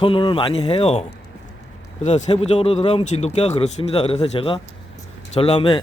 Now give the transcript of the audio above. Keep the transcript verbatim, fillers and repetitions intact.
선호를 많이 해요. 그래서 세부적으로 들어가면 진돗개가 그렇습니다. 그래서 제가 전람회.